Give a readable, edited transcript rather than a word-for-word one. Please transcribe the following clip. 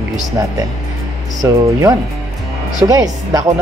Views natin. So, yun. So guys, dako na.